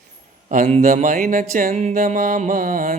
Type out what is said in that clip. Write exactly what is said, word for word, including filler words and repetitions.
అందమైన చందమామ.